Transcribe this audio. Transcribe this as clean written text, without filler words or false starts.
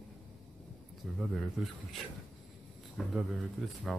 წმინდა დიმიტრის ქუჩა. წმინდა დიმიტრის.